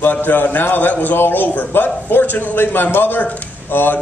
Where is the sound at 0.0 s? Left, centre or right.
Left.